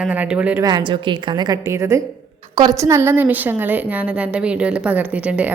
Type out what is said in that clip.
നല്ല അടിപൊളി ഒരു വാഞ്ചോ കേക്കാണ് കട്ട് ചെയ്തത്. കുറച്ച് നല്ല നിമിഷങ്ങൾ ഞാനിത് എന്റെ വീഡിയോയിൽ പകർത്തിയിട്ടുണ്ട്.